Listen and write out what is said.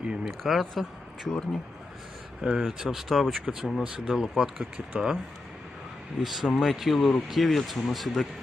І мікарта чорні. Ця вставочка — це у нас іде лопатка кита. І саме тіло руків'я — це у нас іде.